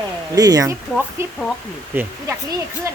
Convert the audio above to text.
ลี่หยัง 16 16 นี่ ติ กูอยากลี่ขึ้น